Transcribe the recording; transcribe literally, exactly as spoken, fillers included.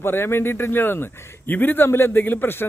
പറയാൻ വേണ്ടിയിട്ടില്ലാണ്. ഇവർ തമ്മിൽ എന്തെങ്കിലും പ്രശ്നം.